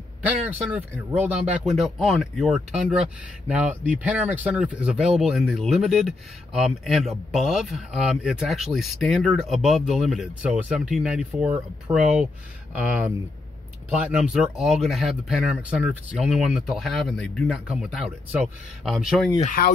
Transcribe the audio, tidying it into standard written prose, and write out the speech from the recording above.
Panoramic sunroof and roll down back window on your Tundra. Now, the panoramic sunroof is available in the limited and above. It's actually standard above the limited. So a 1794, a Pro, Platinums, they're all going to have the panoramic sunroof. It's the only one that they'll have, and they do not come without it. So I'm showing you how